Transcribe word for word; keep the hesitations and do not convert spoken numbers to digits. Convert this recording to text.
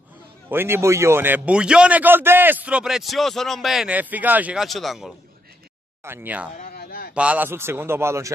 Quindi Buglione, Buglione col destro, prezioso, non bene, efficace, calcio d'angolo. Palla sul secondo palo, non c'è.